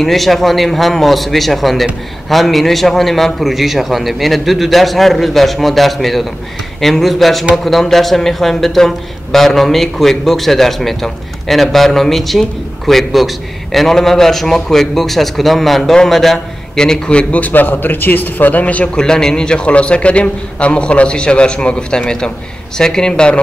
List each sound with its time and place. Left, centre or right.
0.0 s a man's voice: centre; by 18.9 s left
18.9 s a man's voice: centre